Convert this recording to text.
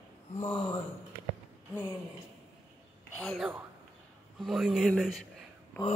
My name is Hello. My name is.